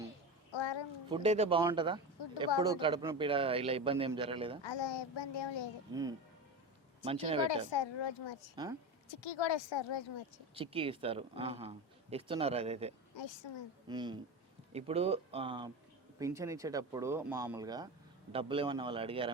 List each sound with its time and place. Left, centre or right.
0.5 s a sound: left
1.1 s speech: centre
4.6 s a child's voice: left
5.9 s speech: centre
7.7 s a child's voice: left
8.6 s speech: centre
9.0 s a child's voice: left
10.5 s speech: centre
13.1 s a child's voice: left
13.8 s speech: centre